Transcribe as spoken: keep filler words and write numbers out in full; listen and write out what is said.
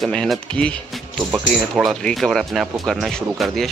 मेहनत की तो बकरी ने थोड़ा रिकवर अपने आप को करना शुरू कर दिया।